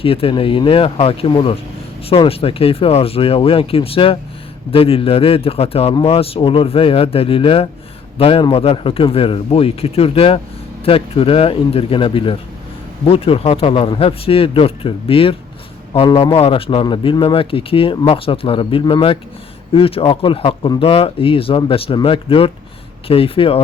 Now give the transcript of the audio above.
Yeteneğine hakim olur. Sonuçta keyfi arzuya uyan kimse delilleri dikkate almaz olur veya delile dayanmadan hüküm verir. Bu iki tür de tek türe indirgenebilir. Bu tür hataların hepsi dörttür. 1. Anlama araçlarını bilmemek. 2. Maksatları bilmemek. 3. Akıl hakkında iyi zan beslemek. 4. Keyfi